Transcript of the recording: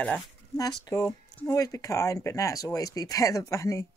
That's cool. Always be kind, but now it's always be pet the bunny.